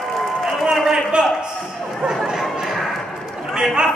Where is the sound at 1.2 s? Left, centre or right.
Right.